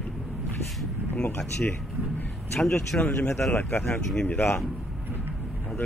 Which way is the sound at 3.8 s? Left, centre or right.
Left.